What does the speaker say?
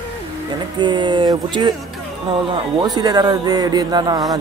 எனக்கு பிடிச்சி அவ்வளோதான். ஓசியில் தர்றது எப்படி இருந்தாலும், ஆனால்.